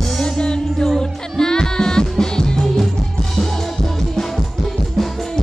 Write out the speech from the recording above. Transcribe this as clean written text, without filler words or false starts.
ดึงดูดขนาดนี้